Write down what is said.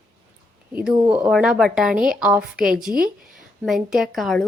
ಇದು ಒಣ ಬಟಾಣಿ ½ kg, ಮೆಂತ್ಯಕಾಳು.